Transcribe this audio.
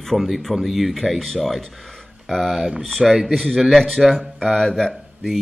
From the UK side. So this is a letter that the